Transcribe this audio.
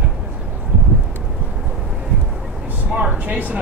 He's smart, chasing.